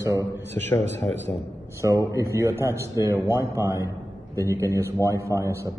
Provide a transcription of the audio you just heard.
So show us how it's done. So if you attach the WiPy, then you can use Wi-Fi as a